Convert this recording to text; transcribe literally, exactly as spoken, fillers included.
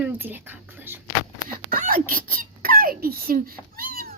Dilek hakları. Ama küçük kardeşim benim.